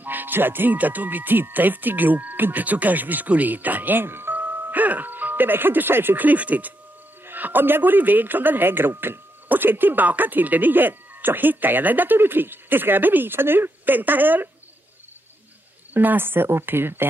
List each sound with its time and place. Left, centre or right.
0.0 s speech: right
4.4 s speech: right
15.9 s speech: right